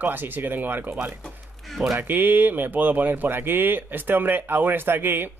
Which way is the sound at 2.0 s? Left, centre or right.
Right.